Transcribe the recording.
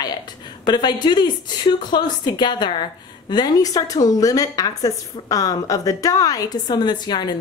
it. But if I do these too close together, then you start to limit access of the dye to some of this yarn in